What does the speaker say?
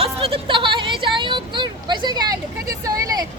Basmadık daha, heyecan yoktur. Başa geldik. Hadi söyle.